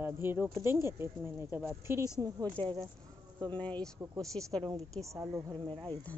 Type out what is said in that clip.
अभी रोप देंगे तो एक महीने के बाद फिर इसमें हो जाएगा। तो मैं इसको कोशिश करूँगी कि सालों भर मेरा ये।